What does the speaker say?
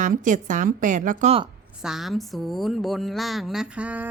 37 38 แล้วก็ 30 บนล่างนะคะ